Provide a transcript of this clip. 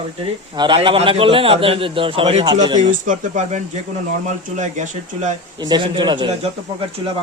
হ্যাঁ, রান্না বান্না করলেন, আপনার সরাসরি হাত দিয়ে আবার এই চুলাতে রান্না। ইউজ করতে পারবেন যে কোনো নর্মাল চুলায়, গ্যাসের চুলায়, সিলিন্ডারের ইন্ডাকশন চুলাতে। চুলায়, যত প্রকার চুলা।